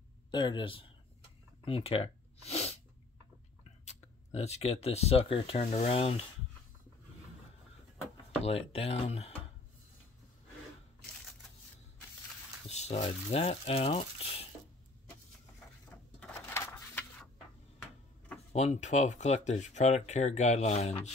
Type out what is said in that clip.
There it is. Okay. Let's get this sucker turned around. Lay it down. Slide that out. 112 Collectors Product Care Guidelines.